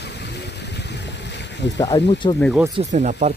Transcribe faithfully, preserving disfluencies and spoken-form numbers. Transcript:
Ahí está. Hay muchos negocios en la parte